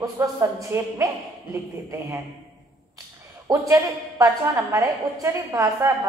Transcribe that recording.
उसको संक्षेप में लिख देते हैं। उच्चरित, पांचवा नंबर है, उच्चरित भाषा।